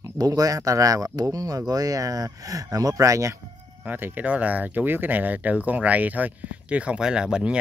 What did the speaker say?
4 gói Actara hoặc 4 gói Moprai nha. Đó, thì cái đó là chủ yếu cái này là trừ con rầy thôi chứ không phải là bệnh nha.